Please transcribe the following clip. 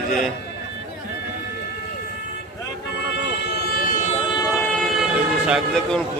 এই যে শাক দেখুন।